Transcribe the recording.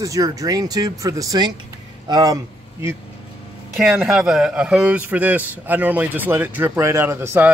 This is your drain tube for the sink. You can have a hose for this. I normally just let it drip right out of the side.